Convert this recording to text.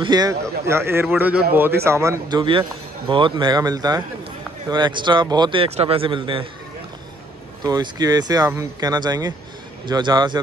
भी है यहाँ एयरपोर्ट में जो बहुत ही सामान जो भी है बहुत महंगा मिलता है, तो एक्स्ट्रा बहुत ही एक्स्ट्रा पैसे मिलते हैं। तो इसकी वजह से हम कहना चाहेंगे जो ज़्यादा से ज़्यादा।